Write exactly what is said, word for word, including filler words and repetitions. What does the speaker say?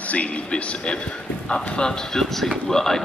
C bis F, Abfahrt vierzehn Uhr.